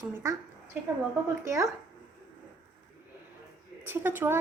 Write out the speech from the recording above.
입니다. 제가 먹어볼게요. 제가 좋아하는.